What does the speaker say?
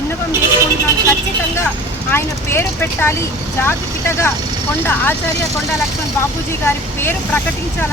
విన్నపం చేసుకుంటున్నాను. ఖచ్చితంగా ఆయన పేరు పెట్టాలి. జాతి పితగా ఆచార్య కొండ లక్ష్మణ్ బాపూజీ గారి పేరు ప్రకటించాలి.